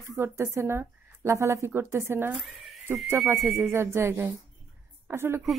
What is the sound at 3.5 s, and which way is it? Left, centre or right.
A woman's voice, right.